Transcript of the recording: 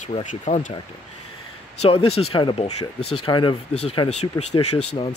we're actually contacting. So this is kind of bullshit. This is kind of superstitious nonsense.